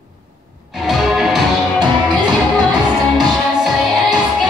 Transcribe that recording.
'Cause you are sunshine, sunny.